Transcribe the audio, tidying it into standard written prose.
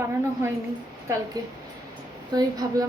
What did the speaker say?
বানানো হয়নি কালকে, তো এই ভাবলাম।